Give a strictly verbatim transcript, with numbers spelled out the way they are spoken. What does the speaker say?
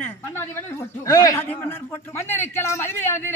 மன்னாதி மன்னர் போட்டு மன்னருக்கெல்லாம் அதிபதியான.